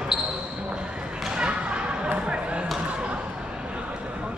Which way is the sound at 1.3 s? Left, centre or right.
Right.